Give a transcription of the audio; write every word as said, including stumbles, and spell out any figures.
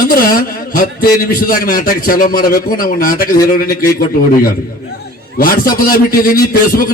ಅಂದ್ರ ಹತ್ತೇ ನಿಮಿಷದಾಗ ನಾಟಕ ಚಾಲೂ ಮಾಡಬೇಕು. ನಾವು ನಾಟಕದ ಹೀರೋಯಿನ್ ಕೈ ಕೊಟ್ಟು ಓಡಿಗಾಡು. ವಾಟ್ಸಪ್ದಾಗ ಬಿಟ್ಟಿದ್ದೀನಿ, ಫೇಸ್ಬುಕ್.